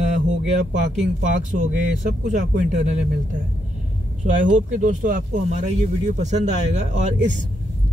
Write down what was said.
हो गया, parking parks हो गए, सब कुछ आपको इंटरनली मिलता है। सो I hope कि दोस्तों आपको हमारा ये वीडियो पसंद आएगा और इस।